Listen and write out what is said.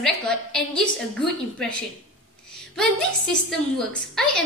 Record and gives a good impression. When this system works, I am